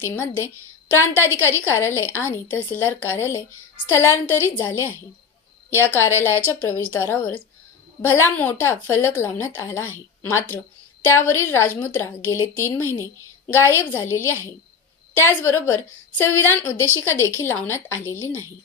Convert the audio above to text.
मध्ये प्रांताधिकारी कार्यालय आणि तहसीलदार कार्यालय स्थलांतरित झाले आहे. या कार्यालयाच्या प्रवेशद्वारावरच भला मोठा फलक लावण्यात आला आहे. मात्र त्यावरील राजमुद्रा गेले 3 महिने गायब झालेली आहे. त्याचबरोबर संविधान उद्देशिका देखील लावण्यात आलेली नाही.